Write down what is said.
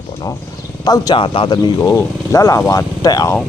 ပေါ့နော်။သောကြာသားသမီးကိုလာဘ်လာဘတက်အောင်။